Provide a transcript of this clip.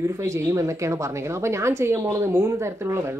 Purify ചെയ്യുമെന്നൊക്കെയാണ് പറഞ്ഞേക്കുന്നത്. അപ്പോൾ ഞാൻ ചെയ്യാൻ പോകുന്നത് 3 തരത്തിലുള്ള വെള്ളം.